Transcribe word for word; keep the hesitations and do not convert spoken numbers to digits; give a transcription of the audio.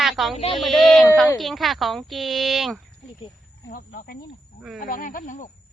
ของจริงของจริงค่ะของจริง นี่คือดอกดอกกันนี่นะเอาดอกนั้นก็หนึ่งลูก